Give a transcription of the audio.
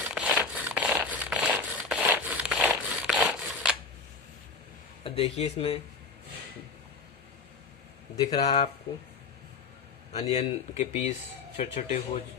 अब देखिए इसमें दिख रहा है आपको अनियन के पीस छोटे छोटे हो।